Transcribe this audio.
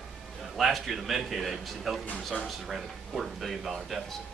Last year, the Medicaid agency, Health and Human Services, ran a $250 million deficit.